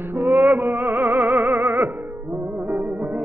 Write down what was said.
Chemin où.